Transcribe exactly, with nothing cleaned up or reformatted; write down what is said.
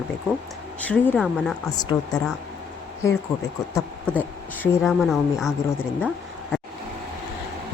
ಮಾಡಬೇಕು, ಶ್ರೀರಾಮನ ಅಷ್ಟೋತ್ತರ ಹೇಳ್ಕೋಬೇಕು ತಪ್ಪದೆ, ಶ್ರೀರಾಮನವಮಿ ಆಗಿರೋದ್ರಿಂದ.